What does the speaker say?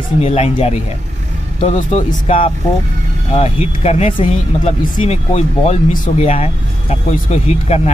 इसी में लाइन जा रही है। तो दोस्तों इसका आपको हिट करने से ही, मतलब इसी में कोई बॉल मिस हो गया है तो आपको इसको हिट करना।